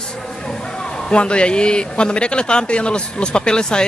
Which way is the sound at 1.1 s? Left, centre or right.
Left.